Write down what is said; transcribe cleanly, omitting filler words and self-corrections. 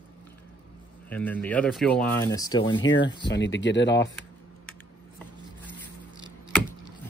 And then the other fuel line is still in here, so I need to get it off.